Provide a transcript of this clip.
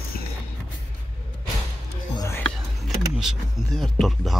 Alright, they are torn down.